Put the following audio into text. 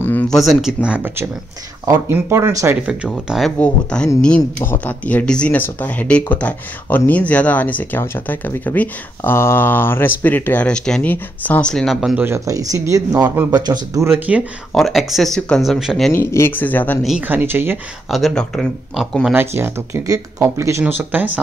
वज़न कितना है बच्चे में। और important side effect जो होता है वो होता है नींद बहुत आती है, डिजीनेस होता है, हेडेक होता है। और नींद ज़्यादा आने से क्या हो जाता है, कभी कभी रेस्पिरेटरी अरेस्ट यानी सांस लेना बंद हो जाता है। इसीलिए नॉर्मल बच्चों से दूर रखिए और एक्सेसिव कंजम्पशन यानी एक से ज़्यादा नहीं खानी चाहिए अगर डॉक्टर ने आपको मना किया है तो, क्योंकि कॉम्प्लिकेशन हो सकता है।